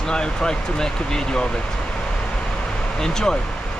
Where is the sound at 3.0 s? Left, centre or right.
Centre.